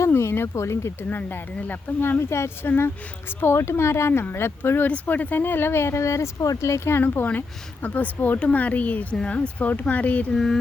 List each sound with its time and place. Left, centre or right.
0.1 s speech: left
1.5 s speech: left
2.0 s speech: left
4.9 s speech: left
7.0 s speech: left
7.3 s speech: left
10.3 s a sound: centre